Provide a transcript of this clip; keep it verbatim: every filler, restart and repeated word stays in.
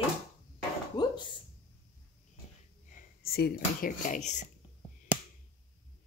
Whoops. See right here, guys.